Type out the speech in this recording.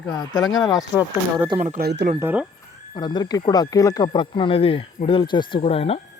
ఇక తెలంగాణ రాష్ట్ర వ్యాప్తంగా ఎవరైతే మనకు రైతులు ఉంటారో వారందరికీ కూడా కీలక ప్రకటన అనేది విడుదల చేస్తూ కూడా ఆయన.